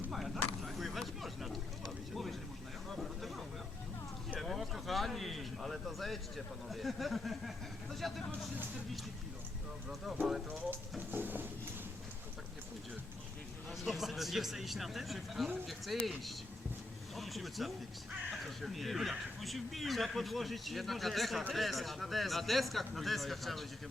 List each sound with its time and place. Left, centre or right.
0.1 s a sound: centre
2.9 s vehicle: centre
4.4 s speech: centre
9.9 s speech: centre
11.1 s a sound: right
13.7 s speech: centre